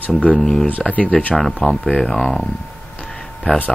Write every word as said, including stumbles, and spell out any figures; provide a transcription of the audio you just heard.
Some good news. I think they're trying to pump it um, past.